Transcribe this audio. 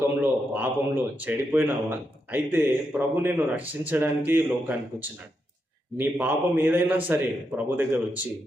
లోకంలో పాపంలో చెడిపోయినావా? అయితే ప్రభు నిన్ను రక్షించడానికి ఈ లోకానికి వచ్చినాడు. నీ పాపం ఏదైనా సరే ప్రభు దగ్గర వచ్చి.